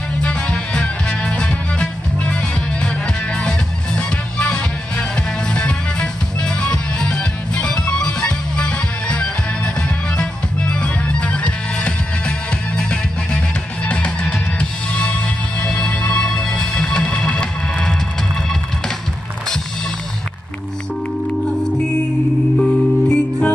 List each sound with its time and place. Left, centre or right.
0.2 s music: centre
3.3 s music: centre
22.6 s music: centre